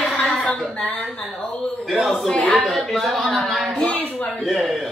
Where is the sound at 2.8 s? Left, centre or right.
Centre.